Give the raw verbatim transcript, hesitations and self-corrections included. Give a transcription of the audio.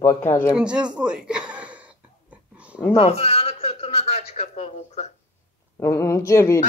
Pokažem. Just like Imam Ona crtu na hačka povukla. Mm, Gdje vidi?